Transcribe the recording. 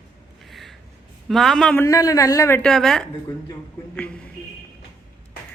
மாமா முன்னால நல்லா வெட்டுவாவ. இந்த கொஞ்சம் கொஞ்சம்.